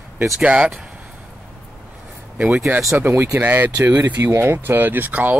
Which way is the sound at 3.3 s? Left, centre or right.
Right.